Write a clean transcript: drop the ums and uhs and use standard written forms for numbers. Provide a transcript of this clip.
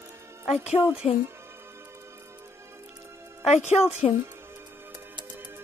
I killed him. I killed him.